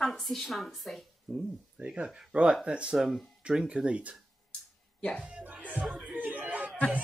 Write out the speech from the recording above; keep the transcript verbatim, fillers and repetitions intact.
Fancy schmancy. Mm, there you go. Right, let's um, drink and eat. Yeah.